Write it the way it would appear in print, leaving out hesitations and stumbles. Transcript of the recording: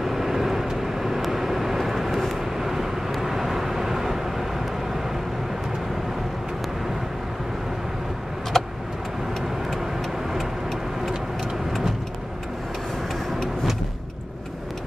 (no speech)